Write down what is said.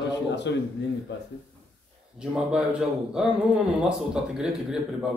Особенно длинный пасы. Джумабаев Джалул, да, ну он у нас вот от игры к игре прибавляет.